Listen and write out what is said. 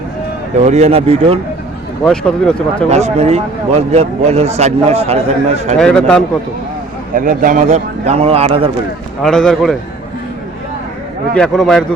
Haryana beetle. বয়স কতদিন হচ্ছে বাচ্চাগুলো? কাশ্মীরি, বয়স হচ্ছে 4 মাস, 4.5 মাস, সাড়ে তিন মাস। এটার দাম কত? একটার দাম হলো 8,000 করে। 8,000 করে। এটা কি এখনো মায়ের দুধ?